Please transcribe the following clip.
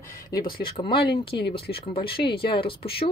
Либо слишком маленькие, либо слишком большие. Я распущу.